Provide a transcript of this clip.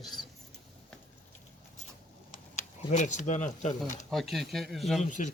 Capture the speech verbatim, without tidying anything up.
Kokoreççide anahtar var. Hakiki üzüm Üzüm.